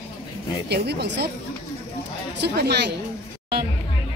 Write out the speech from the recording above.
Chịu biết bằng súp. Súp phô mai.